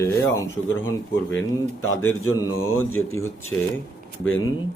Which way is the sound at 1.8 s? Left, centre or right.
Left.